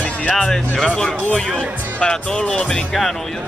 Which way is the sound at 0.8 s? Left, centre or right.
Centre.